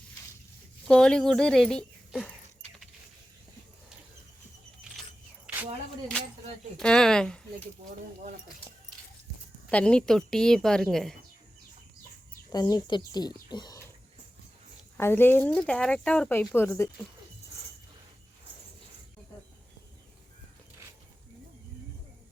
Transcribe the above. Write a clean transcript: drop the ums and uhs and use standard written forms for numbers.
கோழி கூடு ரெடி. ஆ, தண்ணி தொட்டியே பாருங்க. தண்ணி தொட்டி அதுலேருந்து டைரெக்டாக ஒரு பைப்பு வருது.